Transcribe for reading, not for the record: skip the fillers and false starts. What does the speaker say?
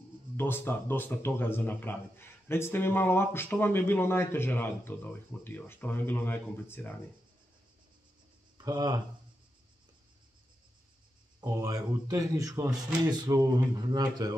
Dosta, dosta toga za napraviti. Recite mi malo ovako, što vam je bilo najteže raditi od ovih motiva? Što vam je bilo najkompliciranije? Pa, u tehničkom smislu, znate,